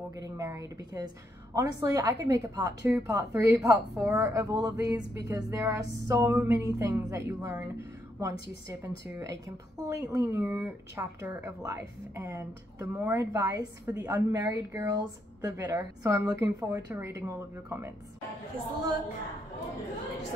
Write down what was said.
Getting married, because honestly, I could make a part 2, part 3, part 4 of all of these, because there are so many things that you learn once you step into a completely new chapter of life. And the more advice for the unmarried girls, the better. So I'm looking forward to reading all of your comments. Because look, just